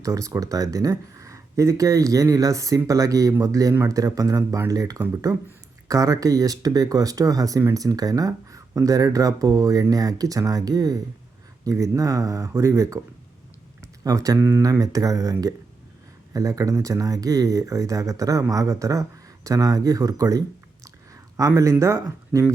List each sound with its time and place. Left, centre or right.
0.0 s speech: right
8.3 s speech: right
9.9 s speech: right
11.6 s speech: right
14.0 s speech: right
14.6 s speech: right
16.3 s speech: right
21.3 s speech: right